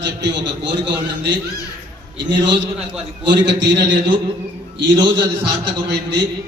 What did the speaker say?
చెప్పి ఒక కోరిక ఉండింది. ఇన్ని రోజులు నాకు అది కోరిక తీరలేదు. ఈ రోజు అది సార్థకమైంది.